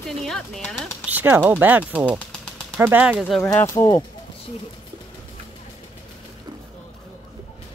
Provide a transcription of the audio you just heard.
Any up, Nana? She's got a whole bag full. Her bag is over half full.